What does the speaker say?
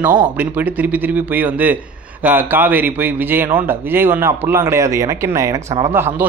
அப்படின்னு போயிட்டு திருப்பி திருப்பி போய் வந்து காவேரி போய் விஜயனோண்ட விஜய் ஒன்று அப்படிலாம் கிடையாது, எனக்கு என்ன, எனக்கு நடந்தால் சந்தோஷம்.